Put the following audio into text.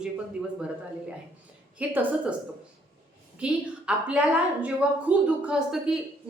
पण दिवस भरत आलेले आहे. हे तसंच असतं की आपल्याला जेव्हा खूप दुःख असतं की.